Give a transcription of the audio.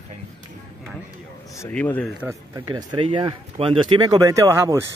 Seguimos desde el tanque La Estrella. Cuando estime conveniente bajamos.